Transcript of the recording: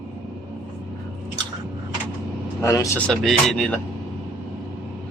Anong sasabihin nila?